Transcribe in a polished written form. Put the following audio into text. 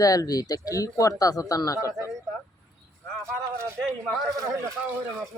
তা কি করতাছ তার না করতাছ?